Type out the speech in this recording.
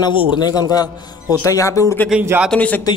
ना वो उड़ने का उनका होता है, यहाँ पे उड़ के कहीं जा तो नहीं सकते।